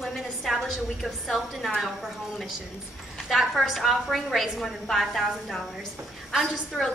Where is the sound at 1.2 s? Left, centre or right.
Centre.